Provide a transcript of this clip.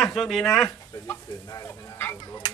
โชคดีนะ ไปยึดคืนได้แล้วไม่น่าโดน